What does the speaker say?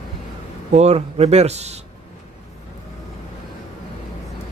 Or reverse.